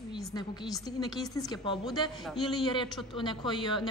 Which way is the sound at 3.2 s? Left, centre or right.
Centre.